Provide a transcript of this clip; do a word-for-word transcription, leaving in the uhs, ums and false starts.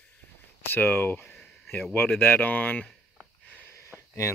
So yeah, welded that on. And